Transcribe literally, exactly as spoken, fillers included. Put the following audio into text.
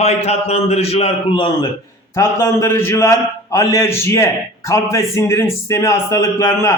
Tatlandırıcılar kullanılır. Tatlandırıcılar alerjiye, kalp ve sindirim sistemi hastalıklarına,